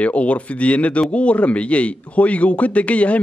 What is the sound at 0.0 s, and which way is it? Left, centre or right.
A man's voice, left.